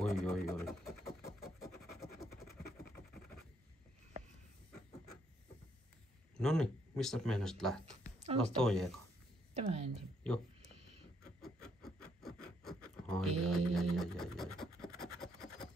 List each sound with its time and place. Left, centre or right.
0.0 s a sound: centre
6.3 s speech: centre
8.2 s speech: right
8.5 s speech: centre
9.5 s speech: right
11.4 s a sound: centre
13.9 s scratch: centre